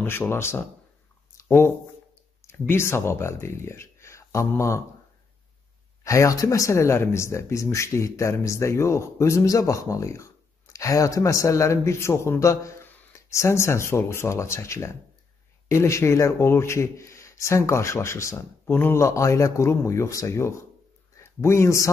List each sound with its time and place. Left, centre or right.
0.0 s speech: left
2.4 s speech: left
6.0 s a man's voice: left
18.7 s speech: left
18.9 s speech: left
21.2 s speech: left